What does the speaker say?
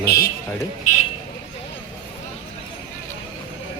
ఆడి.